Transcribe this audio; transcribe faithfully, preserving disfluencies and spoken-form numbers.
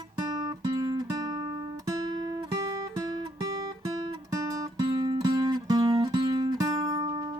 (no speech)